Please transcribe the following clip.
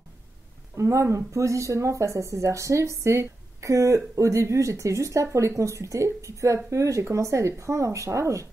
Moi, mon positionnement face à ces archives, c'est que au début, j'étais juste là pour les consulter, puis peu à peu, j'ai commencé à les prendre en charge.